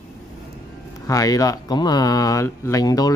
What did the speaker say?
係啦，咁啊令到。